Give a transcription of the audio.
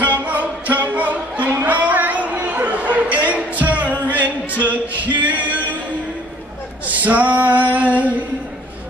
Come on, come on, come on. Enter into Q side.